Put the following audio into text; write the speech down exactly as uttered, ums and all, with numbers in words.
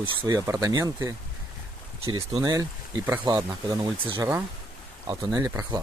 В свои апартаменты через туннель, и прохладно, когда на улице жара, а в туннеле прохладно.